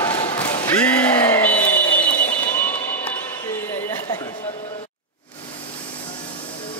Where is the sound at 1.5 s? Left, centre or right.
Centre.